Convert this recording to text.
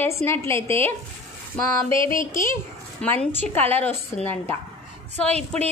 చేసినట్లయితే మా బేబీకి మంచి కలర్ వస్తుందంట. సో ఇప్పుడు.